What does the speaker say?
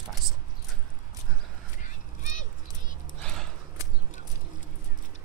Fast.